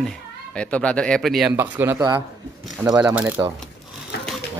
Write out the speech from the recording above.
Ito, Brother Efren, i-unbox ko na to ha. Ano ba laman nito?